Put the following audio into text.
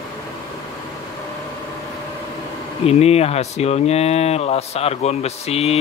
Ini hasilnya las argon besi.